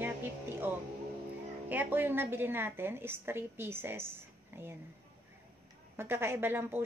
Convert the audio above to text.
Niya 50 off. Kaya po yung nabili natin is 3 pieces. Ayan. Magkakaiba lang po.